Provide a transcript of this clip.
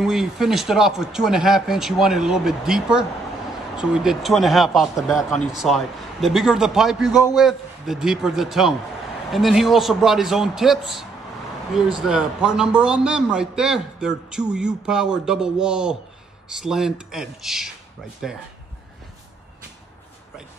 We finished it off with 2.5 inch. He wanted a little bit deeper, so we did 2.5 out the back on each side. The bigger the pipe you go with, the deeper the tone. And then he also brought his own tips. Here's the part number on them right there. They're 2 UPower double wall slant edge right there. Right.